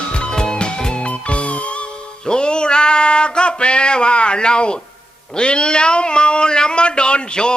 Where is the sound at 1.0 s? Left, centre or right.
Left.